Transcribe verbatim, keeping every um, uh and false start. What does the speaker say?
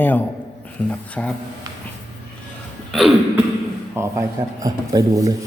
นะครับ ขออภัยครับไปดูเลย